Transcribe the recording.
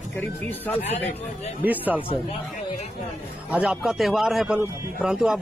करीब 20 साल से बैठ रहे हैं। 20 साल से। आज आपका त्योहार है, परंतु आप।